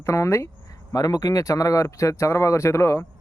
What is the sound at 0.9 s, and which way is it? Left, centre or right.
A man's voice, left.